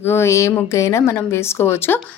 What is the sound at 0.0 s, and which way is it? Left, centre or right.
A woman's voice, left.